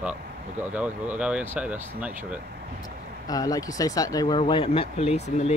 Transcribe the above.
But we've got to go. We've got to go again Saturday. That's the nature of it. Like you say, Saturday we're away at Met Police in the league.